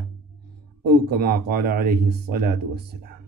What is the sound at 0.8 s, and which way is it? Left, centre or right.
Speech, right.